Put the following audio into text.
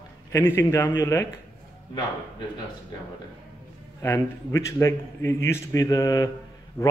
Anything down your leg? No, there's nothing down my leg. And which leg? It used to be the